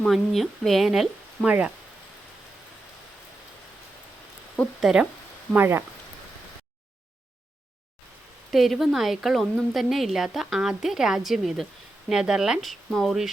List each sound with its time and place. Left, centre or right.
0.1 s a woman's voice: centre
1.5 s speech: centre
4.8 s a woman's voice: centre
5.5 s speech: right
8.5 s a woman's voice: centre